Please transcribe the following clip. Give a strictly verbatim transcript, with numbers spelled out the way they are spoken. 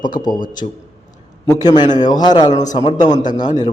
తప్పకపోవచ్చు. ముఖ్యమైన వ్యవహారాలను సమర్థవంతంగా నిర్వ.